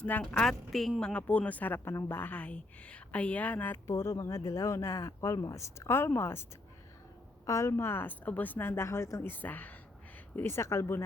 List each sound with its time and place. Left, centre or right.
0.0 s a woman's voice: centre
0.3 s a woman's voice: centre
1.1 s a woman's voice: left
1.8 s a woman's voice: left
3.8 s speech: left
7.4 s speech: left
9.3 s a woman's voice: left
10.3 s speech: left